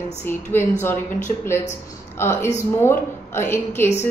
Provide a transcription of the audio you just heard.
Twins or even triplets is more in cases.